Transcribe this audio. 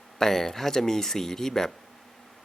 แต่ถ้าจะมีสีที่แบบ